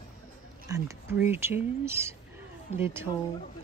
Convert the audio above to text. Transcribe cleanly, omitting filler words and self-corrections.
And bridges, little.